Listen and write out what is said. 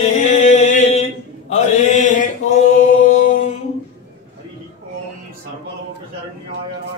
ಹರಿ ಓಂ. ಹರಿ ಓಂ. ಸರ್ವಲೋಕಶರಣ್ಯಾಯ.